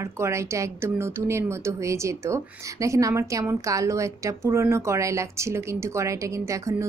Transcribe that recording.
কড়াইটা একদম নতুনের মতো হয়ে যেত। দেখেন আমার কেমন কালো একটা পুরনো কড়াই লাগছিল, কিন্তু কড়াইটা কিন্তু এখন।